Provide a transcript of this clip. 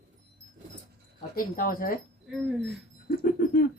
เขาเต้นต่อเฉย อืม